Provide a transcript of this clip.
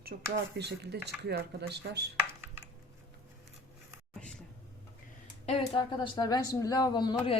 Çok rahat bir şekilde çıkıyor arkadaşlar. Başla. Evet arkadaşlar, ben şimdi lavabomun oraya